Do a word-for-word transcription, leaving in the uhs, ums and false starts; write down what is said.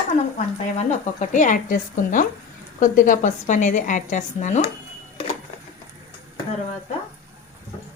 మనం one by one ఒక్కొక్కటి add చేసుకుందాం. కొద్దిగా పసుపు అనేది యాడ్ చేస్తున్నాను. తర్వాత.